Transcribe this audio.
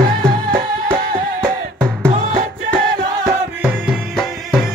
ओ चेहरा भी।